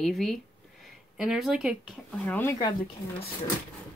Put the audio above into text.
Navy. And there's like a, here, let me grab the canister.